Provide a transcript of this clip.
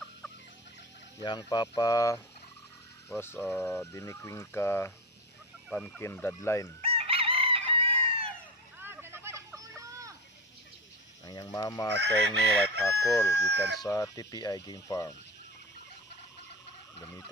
Yang papa was Dini Cuenca Pumpkin Bloodline. Ang yang mama Kearney White Hackle gikan sa TPI Game Farm. Gamitin.